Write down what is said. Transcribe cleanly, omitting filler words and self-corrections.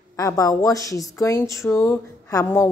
about what she's going through. Her mom.